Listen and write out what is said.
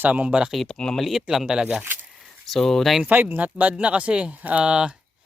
Kasamang barakitok na maliit lang talaga. So 9.5, not bad na kasi.